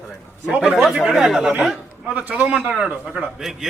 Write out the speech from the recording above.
లోపలికి వెళ్ళి గడి పెట్టుకొని మాతో చదవమంటున్నాడు అక్కడ.